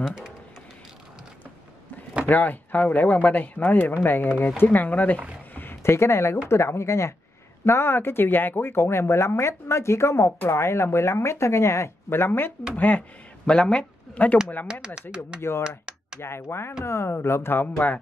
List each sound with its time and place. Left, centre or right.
2.2 s speech: left
5.5 s a sound: left
6.5 s speech: left
13.5 s speech: centre
15.0 s speech: centre
16.2 s speech: left